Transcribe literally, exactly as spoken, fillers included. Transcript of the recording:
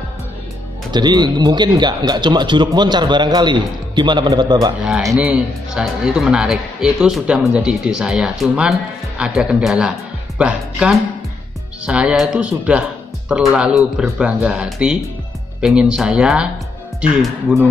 Jadi mungkin nggak nggak cuma Curug Moncar barangkali. Gimana pendapat Bapak? Ya, ini saya, itu menarik. Itu sudah menjadi ide saya. Cuman ada kendala. Bahkan saya itu sudah terlalu berbangga hati, pengen saya di Gunung.